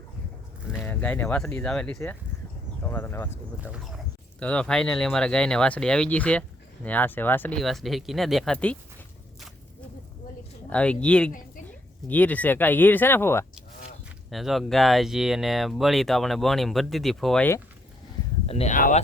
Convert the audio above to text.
અને ગાયને વાસડી જ આવેલી છે, તો હમણાં તમને વાસડી બતાવું. તો ફાઇનલી અમારા ગાયને વાસડી આવી ગઈ છે ને આ છે વાસડી. વાસડી હેરકી ને દેખાતી આવી. ગીર ગીર છે, કાંઈ ગીર છે ને ફોવા. ને જો ગાય અને બળી તો આપણે બણી ભરતી હતી ફોવાએ. અને આ.